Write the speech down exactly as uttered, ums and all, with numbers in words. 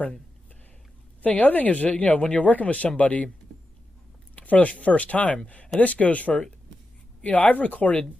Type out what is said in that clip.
Thing. The other thing is that, you know, when you're working with somebody for the first time, and this goes for, you know, I've recorded